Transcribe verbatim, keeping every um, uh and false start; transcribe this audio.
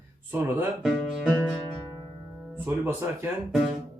Sonra da solü basarken.